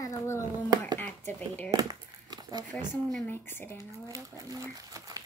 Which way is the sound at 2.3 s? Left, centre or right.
Right.